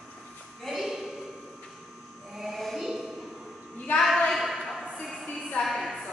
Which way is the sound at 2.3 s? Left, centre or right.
Centre.